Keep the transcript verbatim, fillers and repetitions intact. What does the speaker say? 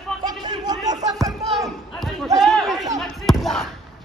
Fucking what the fucking ball!